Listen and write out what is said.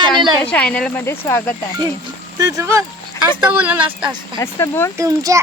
आमच्या चॅनलमध्ये स्वागत आहे. तुझं बोल, असता बोला, नाचता असता. असं बोल. तुमच्या.